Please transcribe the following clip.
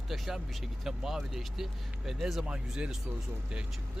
Muhteşem bir şekilde mavileşti ve ne zaman yüzeriz sorusu ortaya çıktı.